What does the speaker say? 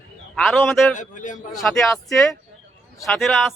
আরও আমাদের সাথে আসছে, সাথীরা।